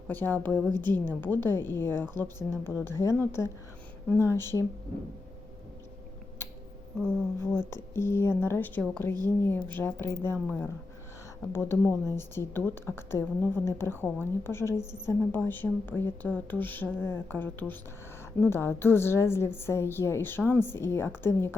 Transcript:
Хоча бойових дій не буде і хлопці не будуть гинути наші. Вот. І нарешті в Україні вже прийде мир. Бо домовленості йдуть активно, вони приховані по жриці, це ми бачимо. І туз, кажу, туз, ну да, туз жезлів — це є і шанс, і активні.